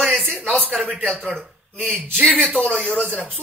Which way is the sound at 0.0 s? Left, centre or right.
Centre.